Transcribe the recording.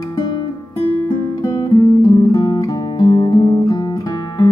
(no speech)